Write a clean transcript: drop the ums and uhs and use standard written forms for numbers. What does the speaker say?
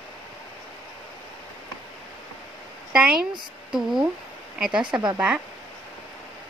Times 2, ito sa baba.